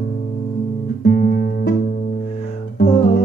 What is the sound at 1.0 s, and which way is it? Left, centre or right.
Guitar, left.